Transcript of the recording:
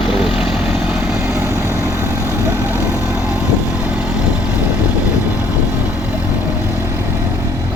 Terus.